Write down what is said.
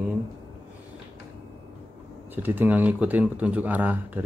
Jadi tinggal ngikutin petunjuk arah dari.